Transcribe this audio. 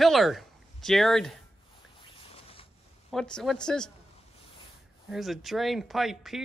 Pillar, Jared. What's this? There's a drain pipe here.